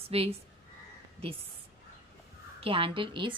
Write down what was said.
Ways this candle is.